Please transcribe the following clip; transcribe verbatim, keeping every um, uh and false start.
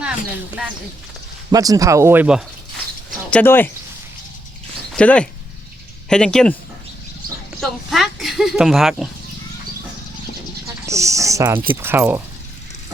งามเลยลูกหลานเอ้ย บ้านสุนเผาโอยบ่ จะด้วย จะด้วย เฮ็ดหยังกิน ต้มผัก ต้มผัก ต้มผักต้มไข่ สามสิบเข้า